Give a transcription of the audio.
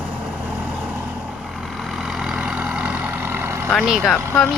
ตอนนี้ก็พอมี